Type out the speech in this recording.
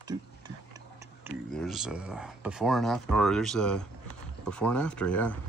There's a before and after, or there's a before and after, yeah.